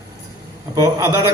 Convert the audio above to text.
അപ്പോൾ അതടക്കം.